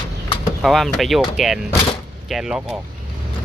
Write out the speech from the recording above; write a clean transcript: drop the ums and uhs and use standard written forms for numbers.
เพราะว่ามันไปโยกแกนล็อกออก